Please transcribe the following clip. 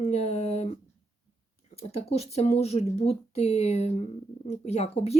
Також це можуть бути, ну, як об'єкти.